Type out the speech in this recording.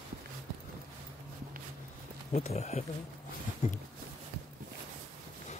What the hell?